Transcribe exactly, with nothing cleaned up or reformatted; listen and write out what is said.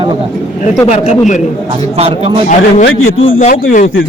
अरे तो बारका बुमर आहे. अरे बारका. अरे होय की, तू जाऊ का व्यवस्थित?